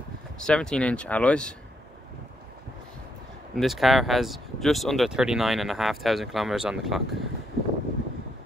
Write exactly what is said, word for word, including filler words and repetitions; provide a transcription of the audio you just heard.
seventeen inch alloys, and this car has just under thirty-nine and a half thousand kilometers on the clock.